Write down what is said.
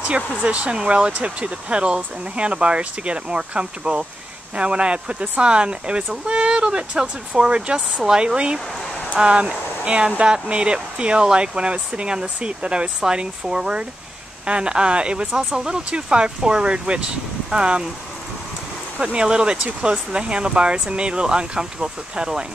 Your position relative to the pedals and the handlebars to get it more comfortable. Now when I had put this on, it was a little bit tilted forward, just slightly, and that made it feel like when I was sitting on the seat that I was sliding forward. And it was also a little too far forward, which put me a little bit too close to the handlebars and made it a little uncomfortable for pedaling.